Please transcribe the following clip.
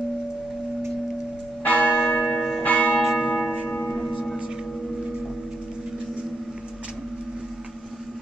(no speech)